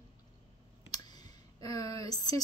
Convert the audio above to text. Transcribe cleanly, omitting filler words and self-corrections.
C'est